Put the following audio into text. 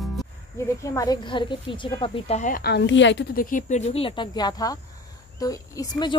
ये देखिए हमारे घर के पीछे का पपीता है, आंधी आई थी तो देखिए पेड़ जो कि लटक गया था, तो इसमें जो